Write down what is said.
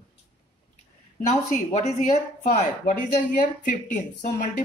Now see what is here? 5. What is the here? 15. So multiply.